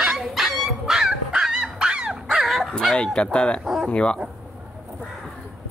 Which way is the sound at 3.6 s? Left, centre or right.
Centre.